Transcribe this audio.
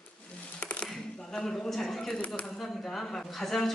네, 마감을 너무 잘 지켜줘서 감사합니다. 가장.